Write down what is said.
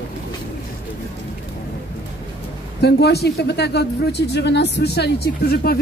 Ten głośnik to by tak odwrócić, żeby nas słyszeli ci, którzy